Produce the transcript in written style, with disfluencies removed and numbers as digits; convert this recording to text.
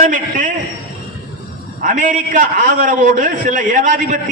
திட்டமிட்டு அமெரிக்கா ஆதரவோடு சில ஏகாதிபத்திய.